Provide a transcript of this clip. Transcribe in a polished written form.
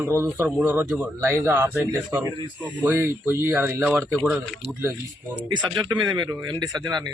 రోజులు చూస్తారు, మూడో రోజు లైన్ గా ఆబ్సెంట్ చేస్తారు. పోయి పోయి ఆడ నిలబడితే కూడా డ్యూటీలో తీసుకోరు. ఈ సబ్జెక్టు మీద మీరు ఎండి సజ్జనార్ని.